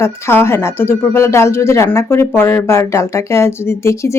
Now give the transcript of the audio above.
খাওয়া হয় না। তো দুপুরবেলা ডাল যদি রান্না করি, পরের বার ডালটাকে যদি দেখি যে